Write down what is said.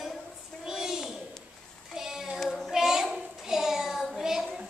3. Pilgrim, pilgrim.